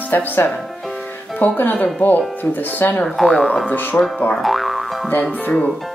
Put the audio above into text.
Step 7. Poke another bolt through the center hole of the short bar, then through